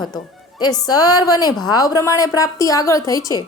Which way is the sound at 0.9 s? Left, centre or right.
Centre.